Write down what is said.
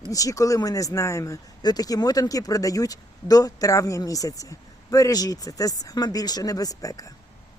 Чи коли, ми не знаємо. І отакі мотанки продають до травня місяця. Бережіться, це сама більша небезпека.